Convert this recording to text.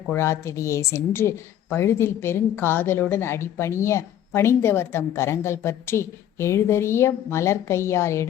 குழாத்திடையே சென்று பழுதில் பெருங் காதலுடன் அடிபணிய பணிந்தவர் தம் கரங்கள் பற்றி எழுதரிய மலர்க் கையால்.